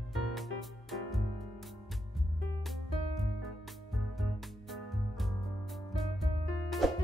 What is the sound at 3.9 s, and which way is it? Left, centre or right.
Music, centre.